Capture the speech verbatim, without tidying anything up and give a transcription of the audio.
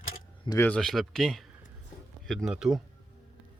Dwie zaślepki. Jedna tu.